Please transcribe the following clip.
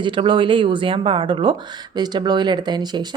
Vegetable ഓയിലേ use ചെയ്യാൻ പാടുള്ളൂ. Vegetable oil എടുത്തതിന് ശേഷം.